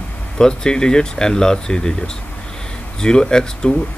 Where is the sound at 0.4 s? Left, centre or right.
Centre.